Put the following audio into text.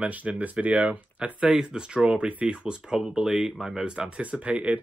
Mentioned in this video. I'd say The Strawberry Thief was probably my most anticipated.